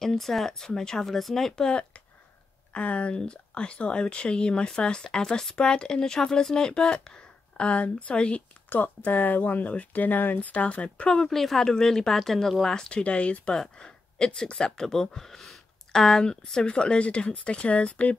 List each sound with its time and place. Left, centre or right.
0.0 s speech: centre
1.7 s speech: left
3.2 s speech: left
8.6 s speech: left
11.1 s speech: centre
11.6 s speech: centre
13.0 s speech: left
13.7 s speech: left